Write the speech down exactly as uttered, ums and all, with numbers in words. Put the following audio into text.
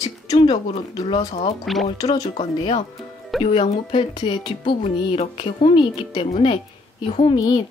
집중적으로 눌러서 구멍을 뚫어줄 건데요. 이 양모 펠트의 뒷부분이 이렇게 홈이 있기 때문에 이 홈이